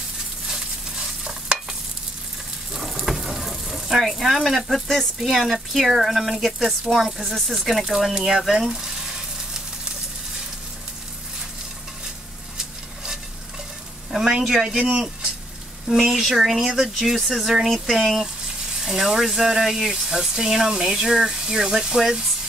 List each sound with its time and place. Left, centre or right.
1.2 s stir: centre
2.7 s sizzle: centre
4.8 s speech: centre
14.1 s speech: centre
14.8 s speech: right
15.9 s speech: centre
16.6 s speech: centre
17.0 s speech: centre